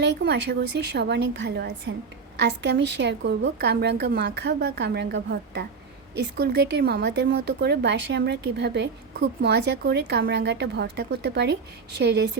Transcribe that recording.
আলাইকুম, আশা করছি সবাই অনেক ভালো আছেন। আজকে আমি শেয়ার করব কামরাঙ্গা মাখা বা কামরাঙ্গা ভর্তা। স্কুল গেটের মামাদের মতো করে বাসায় আমরা কিভাবে খুব মজা করে কামরাঙ্গাটা ভর্তা করতে পারি সেই রেসিপি।